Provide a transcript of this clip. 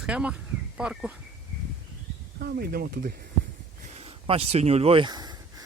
Схема парку. А ми йдемо туди. Бачите, сьогодні у Львові.